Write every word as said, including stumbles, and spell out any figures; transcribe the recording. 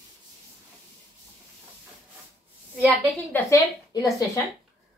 We are taking the same illustration.